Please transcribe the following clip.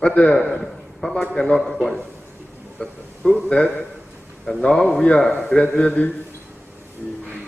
But the farmer cannot afford it. So that now we are gradually